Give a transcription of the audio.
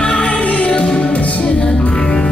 The ocean.